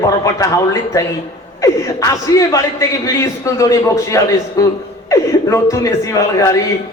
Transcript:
বড়পাটা হাউলির থাকি আসিয়ে বাড়ির থেকে বিড়ি স্কুল দড়ি বক্সিয়ার স্কুল, নতুন এসি গাড়ি।